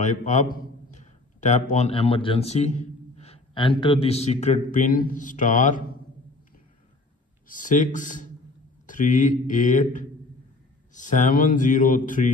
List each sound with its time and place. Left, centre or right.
0.0 s a man's voice: left
7.4 s speech: left